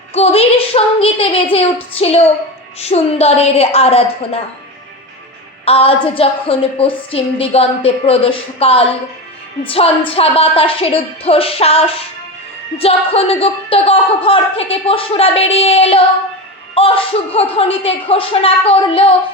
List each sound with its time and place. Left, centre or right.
0.1 s a woman's voice: left
5.6 s a woman's voice: left